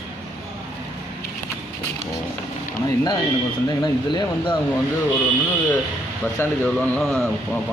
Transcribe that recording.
ஆனால் என்ன எனக்கு ஒரு சந்தேகம்னா, இதுலேயே வந்து அவங்க வந்து ஒரு வந்து பஸ் ஸ்டாண்டுக்கு எவ்வளோன்னா.